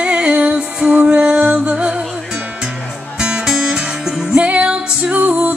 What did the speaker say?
Forever, but nailed to